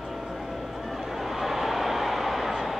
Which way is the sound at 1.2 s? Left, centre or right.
Centre.